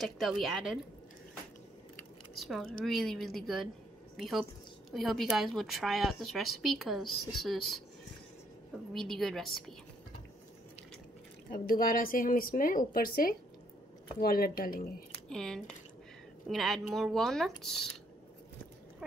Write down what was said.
Stick that we added. It smells really, really good. We hope you guys will try out this recipe because this is a really good recipe. अब दोबारा से हम इसमें ऊपर से walnut डालेंगे। And I'm gonna add more walnuts.